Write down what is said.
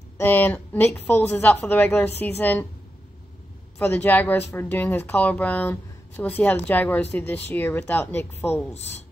And Nick Foles is out for the regular season for the Jaguars for doing his collarbone. So we'll see how the Jaguars do this year without Nick Foles.